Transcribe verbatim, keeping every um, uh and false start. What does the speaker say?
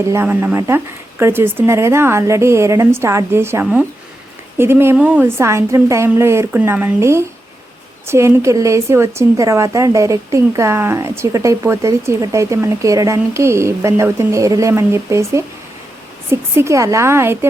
వెళ్ళామన్నమాట. ఇక్కడ చూస్తున్నారు కదా, ఆల్రెడీ ఏరడం స్టార్ట్ చేశాము. ఇది మేము సాయంత్రం టైంలో ఏరుకున్నామండి. చేనుకి వెళ్ళేసి వచ్చిన తర్వాత డైరెక్ట్ ఇంకా చీకటి అయిపోతుంది. చీకటి అయితే మనకి ఏరడానికి ఇబ్బంది అవుతుంది, ఏరలేమని చెప్పేసి సిక్స్కి అలా అయితే.